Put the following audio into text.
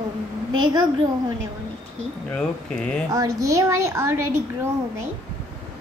बिगर grow होने वाली थी। ओके। और ये वाली ऑलरेडी ग्रो हो गई।